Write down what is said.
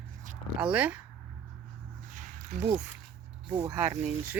Але був гарний інжир.